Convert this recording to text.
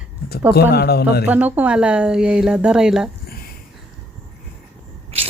आता कोण अडवणार आहे? पप्पा नको मला यायला धरायला.